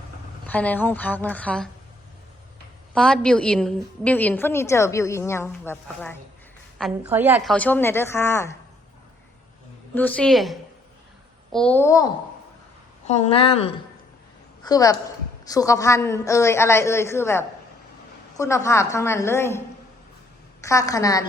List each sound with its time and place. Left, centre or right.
0.4 s a woman's voice: centre
2.9 s a woman's voice: centre
9.9 s a woman's voice: centre
13.1 s a woman's voice: centre